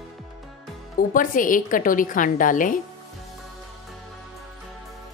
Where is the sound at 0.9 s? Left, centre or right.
Left.